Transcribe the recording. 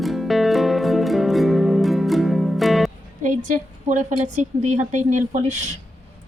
এই যে পরে ফেলেছি দুই হাতেই নেল পলিশ।